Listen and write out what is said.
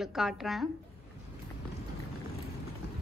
காட்டுறேன்.